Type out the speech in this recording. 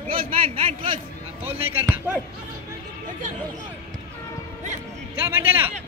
Close man, man close, foul नहीं करना। जा मंडेला।